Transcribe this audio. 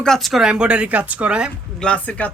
কাজ করা, এমব্রয়ডারি কাজ করা, গ্লাসের কাজ।